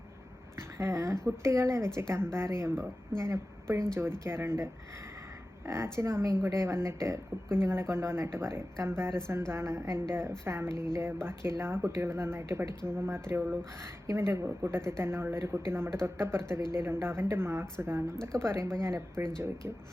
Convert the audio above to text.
കുട്ടികളെ വെച്ച് കമ്പയർ ചെയ്യുമ്പോൾ ഞാൻ എപ്പോഴും ചോദിക്കാറുണ്ട്, അച്ഛനും അമ്മയും കൂടെ വന്നിട്ട് കുഞ്ഞുങ്ങളെ കൊണ്ടുവന്നിട്ട് പറയും, കമ്പാരിസൺസ് ആണ് എന്റെ ഫാമിലിയിൽ ബാക്കി എല്ലാ കുട്ടികളും നന്നായിട്ട് പഠിക്കുമ്പോൾ മാത്രമേ ഉള്ളൂ, ഇവന്റെ കൂട്ടത്തിൽ തന്നെ ഉള്ളൊരു കുട്ടി നമ്മുടെ തൊട്ടപ്പുറത്തെ വില്ലയിലുണ്ട്, അവന്റെ മാർക്സ് കാണും എന്നൊക്കെ പറയുമ്പോൾ ഞാൻ എപ്പോഴും ചോദിക്കും.